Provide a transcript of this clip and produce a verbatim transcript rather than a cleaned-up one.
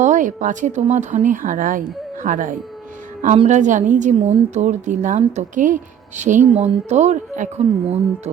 পাছে তোমা ধনে হারাই হারাই। আমরা জানি যে মন তোর দিলাম তোকে, সেই মন তোর এখন মন তোর।